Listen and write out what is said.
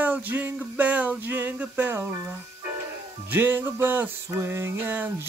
Jingle bell, jingle bell rock. Jingle bell swing and